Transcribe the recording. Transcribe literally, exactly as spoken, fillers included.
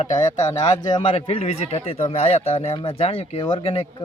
માટે આવ્યા હતા અને આજે અમારે ફિલ્ડ વિઝિટ હતી તો અમે આવ્યા હતા અને અમે જાણ્યું કે ઓર્ગેનિક.